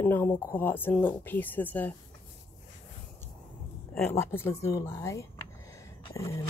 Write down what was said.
Normal quartz and little pieces of lapis lazuli.